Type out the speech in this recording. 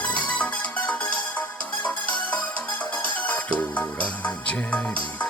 Która dzieli.